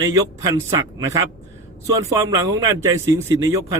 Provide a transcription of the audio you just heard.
นายกพันศักดิ์นะครับ ส่วนฟอร์มหลังของด้านใจสิงห์สิทธิ์นายกพัน